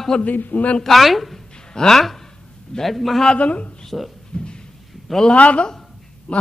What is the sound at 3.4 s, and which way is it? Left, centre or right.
Speech, left.